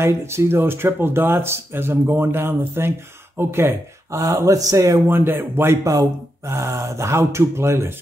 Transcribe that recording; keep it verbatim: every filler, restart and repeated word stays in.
See those triple dots as I'm going down the thing? Okay, uh, let's say I wanted to wipe out uh, the how-to playlist.